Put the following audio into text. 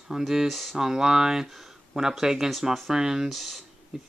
On this online when I play against my friends.